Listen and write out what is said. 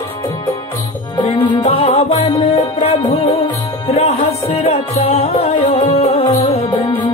वृंदावन प्रभु रहस रचायो।